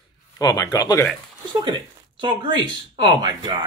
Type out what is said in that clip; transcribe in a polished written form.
Oh my God, look at that. Just look at it. It's all grease. Oh my God.